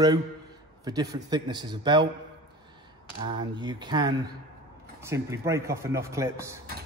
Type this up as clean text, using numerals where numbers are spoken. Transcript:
Through for different thicknesses of belt, and you can simply break off enough clips.